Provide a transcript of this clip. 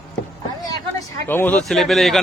সমস্ত ছেলে পেলে এখানে।